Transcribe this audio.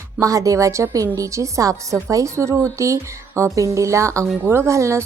महादेवाच्या पिंडीची साफसफाई सुरू होती. पिंडीला अंघोळ घालणं.